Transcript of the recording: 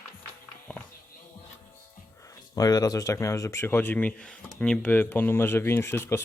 O. No ile razy już tak miałem, że przychodzi mi niby po numerze VIN wszystko.